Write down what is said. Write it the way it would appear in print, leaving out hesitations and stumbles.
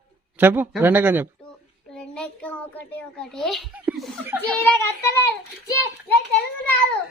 చెప్పు, రెండెక్కం చెప్పు. 2 ఎక్కం 1 1. చీర కట్టలేదు. నాకు తెలుగు రాదు.